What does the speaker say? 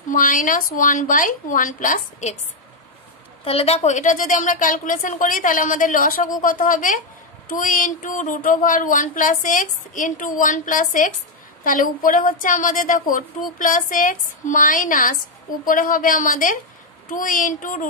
Minus one by one plus x. তাহলে দেখো, এটা যদি আমরা ক্যালকুলেশন করি, তাহলে আমাদের লসাগু কত হবে? Two into root over one plus x into one plus x. তাহলে উপরে হচ্ছে আমাদের দেখো two plus x minus উপরে হবে আমাদের two into root.